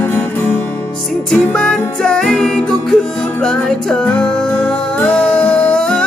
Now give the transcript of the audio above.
สิ่งที่มั่นใจก็คือปลายทาง